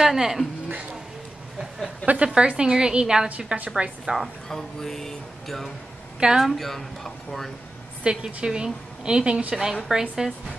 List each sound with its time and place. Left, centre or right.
0.0 s a woman's voice: centre
2.0 s a woman's voice: right
3.3 s a woman's voice: right
4.5 s speech: centre
6.1 s a woman's voice: centre
6.4 s speech: centre
8.0 s a woman's voice: centre
9.8 s a woman's voice: centre